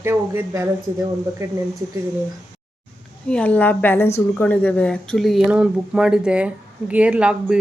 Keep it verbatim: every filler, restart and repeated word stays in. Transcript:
ಒಗೆಯೋದು balance ಇದೆ, ಒಂದು bucket ನೆನೆಸಿಟ್ಟಿದ್ದೀನಿ. ಎಲ್ಲ ಬ್ಯಾಲೆನ್ಸ್ ಉಳ್ಕೊಂಡಿದ್ದೇವೆ. ಆ್ಯಕ್ಚುಲಿ ಏನೋ ಒಂದು ಬುಕ್ ಮಾಡಿದ್ದೆ, ಗೇರ್ ಲಾಕ್.